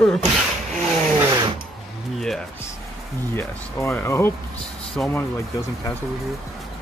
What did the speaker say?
Oh, yes. Yes. All right, I hope someone like doesn't pass over here.